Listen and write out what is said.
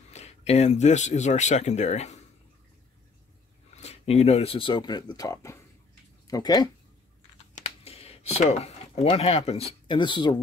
And this is our secondary. And you notice it's open at the top. Okay? So what happens, and this is a